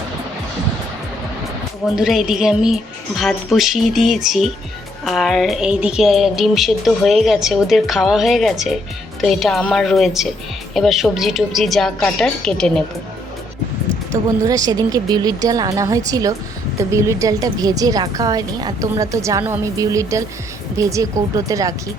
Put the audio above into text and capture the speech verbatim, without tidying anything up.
বন্ধুরা, এদিকে আমি ভাত বসিয়ে দিয়েছি, আর এইদিকে ডিম সেদ্ধ হয়ে গেছে, ওদের খাওয়া হয়ে গেছে, তো এটা আমার রয়েছে। এবার সবজি টবজি যা কাটার কেটে নেব। তো বন্ধুরা, সেদিনকে বিউলির ডাল আনা হয়েছিল, তো বিউলির ডালটা ভেজে রাখা হয়নি। আর তোমরা তো জানো আমি বিউলির ডাল ভেজে কৌটোতে রাখি।